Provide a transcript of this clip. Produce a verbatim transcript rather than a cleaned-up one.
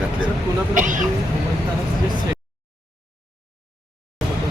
घातलेला. सर, कोल्हापुरामध्ये विमानतळाचं जे.